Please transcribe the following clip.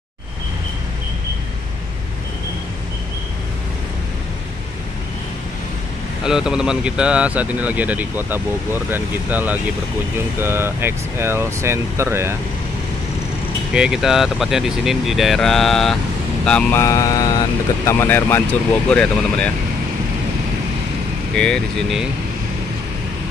Halo teman-teman, kita saat ini lagi ada di Kota Bogor dan kita lagi berkunjung ke XL Center ya. Oke, kita tepatnya di sini di daerah taman dekat Taman Air Mancur Bogor ya teman-teman ya. Oke, di sini.